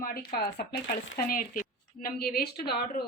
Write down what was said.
ಮಾಡಿ ಸಪ್ಲೈ ಕಳಿಸ್ತಾನೆ ಇರ್ತೀವಿ. ನಮಗೆ ವೇಸ್ಟದ ಆರ್ಡ್ರು.